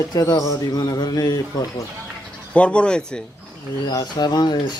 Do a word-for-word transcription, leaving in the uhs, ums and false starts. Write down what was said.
বাচ্চা তো হদি মনে করেন এই পরপর। পরপর হয়েছে। এই আষাঢ়।